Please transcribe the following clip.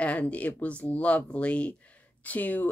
And it was lovely to